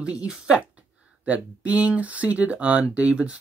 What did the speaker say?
The effect that being seated on David's